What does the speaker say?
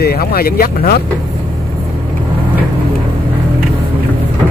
Thì không ai dẫn dắt mình hết.